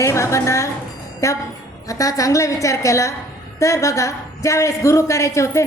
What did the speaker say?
बाबांना त्या आता चांगला विचार केला तर बघा, ज्यावेळेस गुरु करायचे होते.